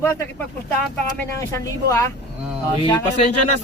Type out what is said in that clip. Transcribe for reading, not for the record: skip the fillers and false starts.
Boss, nakipagpustahan pa kami ng 1,000 ha. Eh, pasensya na.